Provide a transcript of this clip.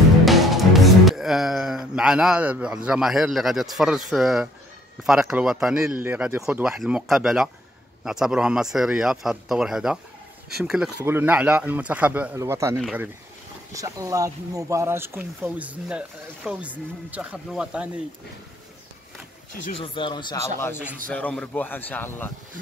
معنا بعض الجماهير اللي غادي تتفرج في الفريق الوطني اللي غادي يخوض واحد المقابلة نعتبرها مصيرية في هذا الدور هذا. اش يمكن لك تقول لنا على المنتخب الوطني المغربي؟ ان شاء الله هذه المباراة تكون فوز المنتخب الوطني. شي 2-0 ان شاء الله، 2-0 مربوحه ان شاء الله.